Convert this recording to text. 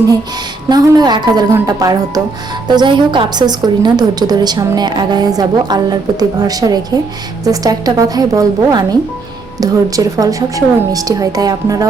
না হলেও 1000 ঘন্টা পার হতো। তো যাই হোক, আফসোস করি না, ধৈর্য ধরে সামনে আগায় যাব আল্লাহর প্রতি ভরসা রেখে। জাস্ট একটা কথাই বলবো আমি, ধৈর্যের ফল সবসময় মিষ্টি হয়, তাই আপনারাও।